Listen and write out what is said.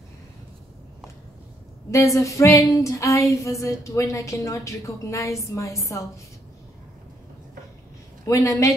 There's a friend I visit when I cannot recognize myself. When I met